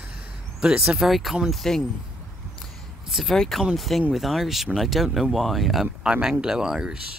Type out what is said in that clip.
But it's a very common thing. It's a very common thing with Irishmen. I don't know why. I'm Anglo-Irish.